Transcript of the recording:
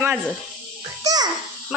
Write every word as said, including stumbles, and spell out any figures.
माझं.